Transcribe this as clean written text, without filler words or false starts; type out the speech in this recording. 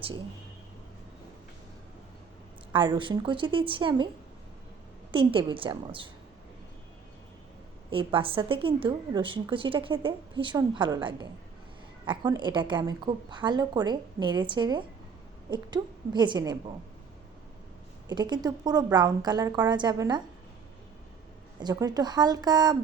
আর রসুন কুচি দিচ্ছি আমি 3 টেবিল চামচ। এই পাস্তাতে কিন্তু রসুন কুচিটা খেতে ভীষণ ভালো লাগে। এখন এটাকে আমি খুব ভালো করে নেড়ে চেড়ে একটু ভেজে নেব। এটা কিন্তু পুরো ব্রাউন কালার করা যাবে না, যখন একটু হালকা।